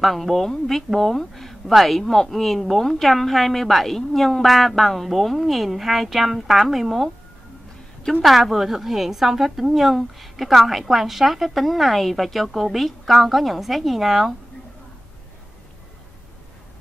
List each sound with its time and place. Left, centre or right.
0.0 s a woman's voice: centre
8.0 s a woman's voice: centre
8.3 s a woman's voice: centre